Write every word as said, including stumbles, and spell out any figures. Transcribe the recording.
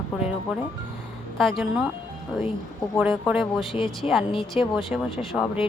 ঠাকুরের উপরে, তার জন্য ওই উপরে করে বসিয়েছি। আর নিচে বসে বসে সব রেডি।